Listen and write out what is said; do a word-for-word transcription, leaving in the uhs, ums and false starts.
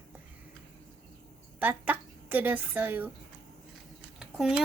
맞닥뜨렸어요. 공룡.